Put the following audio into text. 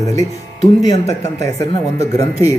ತುಂದಿ ಅಂತಕ್ಕಂಥ ಹೆಸರಿನ ಒಂದು ಗ್ರಂಥಿ.